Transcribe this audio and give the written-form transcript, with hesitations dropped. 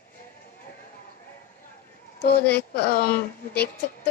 तो देख सकते।